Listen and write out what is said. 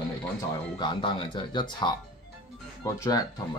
嚟講就係好簡單嘅啫，一插個 jack 同埋。